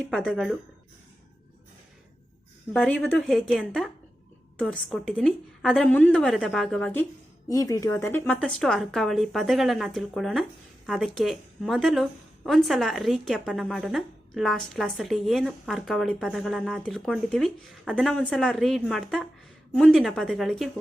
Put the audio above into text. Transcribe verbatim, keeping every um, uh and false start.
ಪದಗಳು ಬರೆಯುವುದು ಹೇಗೆ ಅಂತ ತೋರಿಸ್ಕೊಟ್ಟಿದ್ದೀನಿ. ಅದರ ಮುಂದುವರೆದ ಭಾಗವಾಗಿ ಈ ವಿಡಿಯೋದಲ್ಲಿ ಮತ್ತಷ್ಟು ಅರ್ಕಾವಳಿ ಪದಗಳನ್ನು ತಿಳ್ಕೊಳ್ಳೋಣ. ಅದಕ್ಕೆ ಮೊದಲು ಒಂದು ಸಲ ರೀಕ್ಯಾಪನ್ನು ಮಾಡೋಣ. ಲಾಸ್ಟ್ ಕ್ಲಾಸಲ್ಲಿ ಏನು ಅರ್ಕಾವಳಿ ಪದಗಳನ್ನು ತಿಳ್ಕೊಂಡಿದ್ದೀವಿ, ಅದನ್ನು ಒಂದು ಸಲ ರೀಡ್ ಮಾಡ್ತಾ ಮುಂದಿನ ಪದಗಳಿಗೆ.